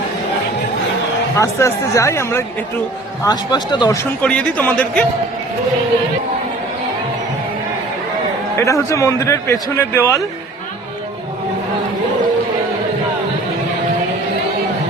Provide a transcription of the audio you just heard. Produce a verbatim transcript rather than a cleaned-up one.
আস্তে আস্তে যাই আমরা, একটু আশপাশটা দর্শন করিয়ে দিই তোমাদেরকে। এটা হচ্ছে মন্দিরের পেছনের দেওয়াল।